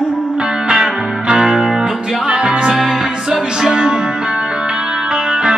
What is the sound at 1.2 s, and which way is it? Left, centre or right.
Music, right.